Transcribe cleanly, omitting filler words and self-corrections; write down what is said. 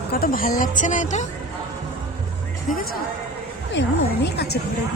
কত ভাল লাগছে না এটা, দেখেছো? এমন অনেক আছে ঘরে।